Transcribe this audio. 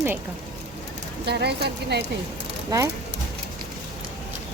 नाही का? धरायसारखी नाही ते. नाही.